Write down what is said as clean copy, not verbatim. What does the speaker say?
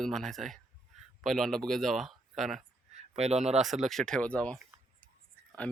म्हणायचं आहे, पैलवानला बघत जावा, कारण पैलवानावर असं लक्ष ठेवत जावा.